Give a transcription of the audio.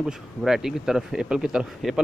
कुछ वैरायटी की तरफ, एप्पल की तरफ। एप्पल।